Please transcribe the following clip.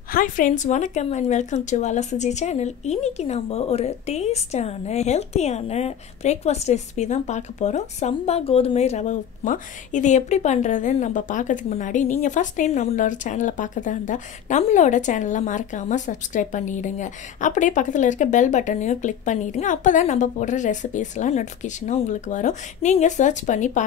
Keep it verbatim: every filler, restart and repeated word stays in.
Hi friends, வணக்கம் and welcome to Vala Suji channel. இன்றைக்கி நம்ம ஒரு டேஸ்டான ஹெல்த்தியான பிரேக்ஃபாஸ்ட் ரெசிபி தான் பார்க்க போகிறோம். சம்பா கோதுமை ரவை உப்புமா. இது எப்படி பண்ணுறதுன்னு நம்ம பார்க்கறதுக்கு முன்னாடி நீங்கள் ஃபஸ்ட் டைம் நம்மளோட சேனலை பார்க்கறதா இருந்தால் நம்மளோட சேனலை மறக்காமல் சப்ஸ்கிரைப் பண்ணிவிடுங்க. அப்படியே பக்கத்தில் இருக்க பெல் பட்டனையும் கிளிக் பண்ணிவிடுங்க. அப்போ தான் நம்ம போடுற ரெசிபீஸ்லாம் நோட்டிஃபிகேஷனாக உங்களுக்கு வரும். நீங்கள் சர்ச் பண்ணி பார்க்க.